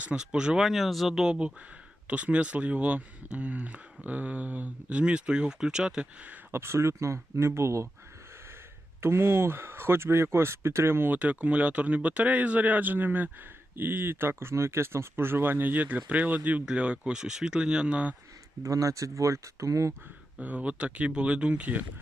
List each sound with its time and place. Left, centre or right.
0.0 s speech: centre
0.7 s speech: centre
6.5 s speech: right
9.0 s speech: right
11.1 s speech: right
18.6 s speech: right
20.4 s speech: right